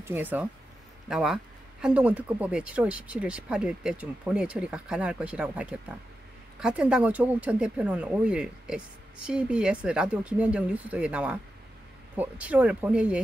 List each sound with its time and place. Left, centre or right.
0.0 s speech: centre